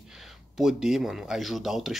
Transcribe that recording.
poder, mano, ajudar outras